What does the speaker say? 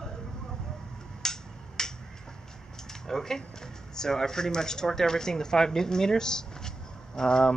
Okay, so I pretty much torqued everything to 5 Newton meters.